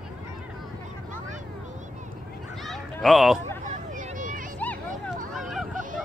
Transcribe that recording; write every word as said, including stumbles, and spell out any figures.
Uh-oh.